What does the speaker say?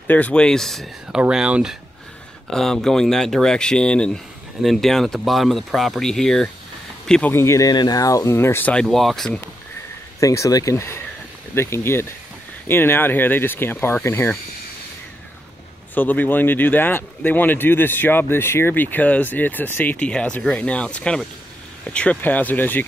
There's ways around going that direction, and then down at the bottom of the property here, people can get in and out, and there's sidewalks and things so they can get in and out of here. They just can't park in here. So they'll be willing to do that. They want to do this job this year because it's a safety hazard right now. It's kind of a trip hazard, as you